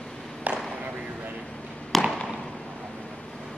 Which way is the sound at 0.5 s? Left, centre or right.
Right.